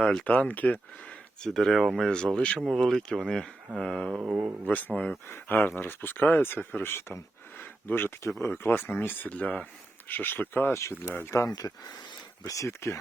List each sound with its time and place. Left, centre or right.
0.0 s speech: centre
0.3 s speech: left
1.4 s speech: centre
2.0 s speech: centre
2.6 s speech: centre
4.2 s speech: right
4.6 s speech: left
7.6 s a sound: left
8.4 s speech: left
9.3 s speech: left
10.8 s speech: left
11.4 s speech: left
12.5 s speech: left